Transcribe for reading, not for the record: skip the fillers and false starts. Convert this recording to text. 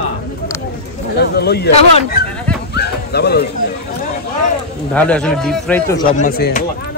কেমন? ভালো, আসলে ডিপ ফ্রাই তো সব মাছে।